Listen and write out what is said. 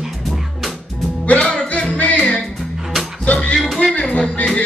Without a good man, some of you women wouldn't be here.